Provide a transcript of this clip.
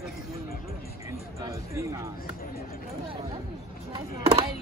And Dion.